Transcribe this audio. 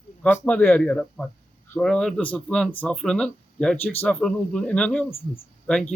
Katma değer yaratmak. Şu aralarda satılan safranın gerçek safran olduğunu inanıyor musunuz? Ben